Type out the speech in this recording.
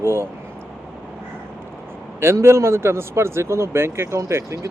NBL money transfer যে কোনো bank অ্যাকাউন্টে এক।